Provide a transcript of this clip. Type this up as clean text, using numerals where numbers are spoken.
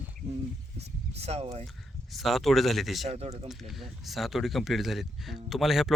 सहावा आहे. सहा तोडे झाले त्याचे. सहा थोडं कंप्लीट झालं. सहा तोडे कंप्लीट झालेत. तुम्हाला ह्या.